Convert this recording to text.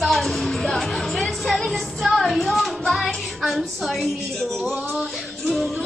Thunder. When it's telling a story of mine, I'm sorry, Miro.